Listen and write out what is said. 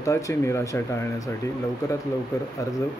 स्वतःची निराशा टाळण्यासाठी लवकरात लवकर अर्ज.